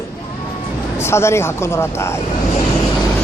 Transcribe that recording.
사단이 갖고 놀았다.